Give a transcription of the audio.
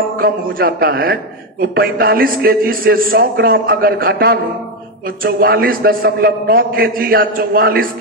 कम हो जाता है। तो 45 केजी से 100 ग्राम अगर घटा लूं तो 44.9 केजी या 44।